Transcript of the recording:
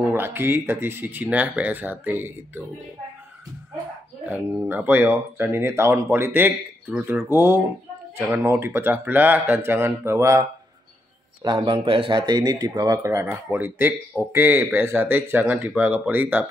Lagi, tadi si Cineh PSHT itu. Dan apa ya, dan ini tahun politik, dulur-dulurku, jangan mau dipecah belah dan jangan bawa lambang PSHT ini dibawa ke ranah politik. Oke, PSHT jangan dibawa ke politik, tapi